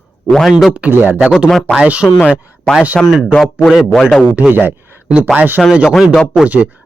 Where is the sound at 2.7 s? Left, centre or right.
Centre.